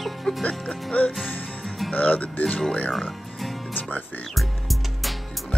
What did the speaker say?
The digital era. It's my favorite. You will